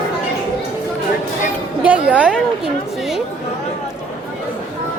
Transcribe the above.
이게 열무김치.